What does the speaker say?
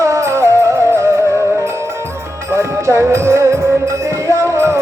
पश्यन्ति।